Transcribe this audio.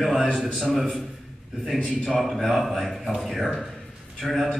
Realized that some of the things he talked about, like healthcare, turned out to